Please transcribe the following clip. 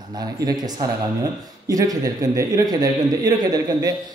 나는 이렇게 살아가면 이렇게 될 건데, 이렇게 될 건데, 이렇게 될 건데.